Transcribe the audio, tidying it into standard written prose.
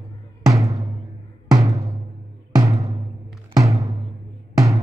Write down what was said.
(no speech)